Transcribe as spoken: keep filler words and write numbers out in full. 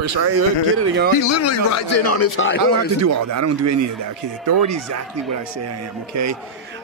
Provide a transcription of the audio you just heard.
Right? Get it, you know? He literally rides in on his high horse. I don't have to do all that. I don't do any of that. Okay, authority is exactly what I say I am. Okay.